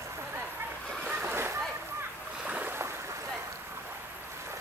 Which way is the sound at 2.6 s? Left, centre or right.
Right.